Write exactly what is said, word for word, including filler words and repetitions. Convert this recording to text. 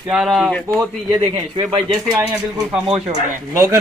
प्यारा बहुत ही। ये देखें, शुएब भाई जैसे आए हैं, बिल्कुल खामोश हो गए हैं। लोगन।